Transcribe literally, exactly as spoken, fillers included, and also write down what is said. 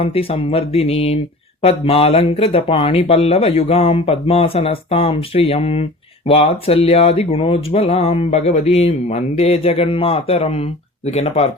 சம்வர்தினீம் பத்மாலங்கிருத பாணி பல்லவ யுகாம் பத்மாசனஸ்தாம் ஸ்ரீயம் வாத்சல்யாதி குணோஜ்வலாம் பகவதீம் வந்தே ஜெகன்மாதரம். இதுக்கு என்ன?